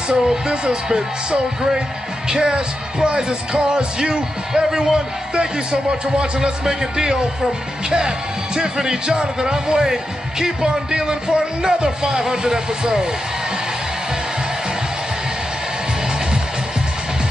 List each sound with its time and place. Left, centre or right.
0.1 s speech: right
4.6 s speech: centre
5.3 s speech: right
6.6 s speech: right
8.5 s speech: right